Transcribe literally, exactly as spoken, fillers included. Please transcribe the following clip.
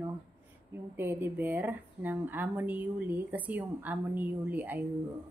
Yung teddy bear ng amo ni Yuli, kasi yung amo ni Yuli ay